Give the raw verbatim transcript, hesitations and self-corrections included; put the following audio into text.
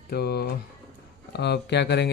तो अब क्या करेंगे।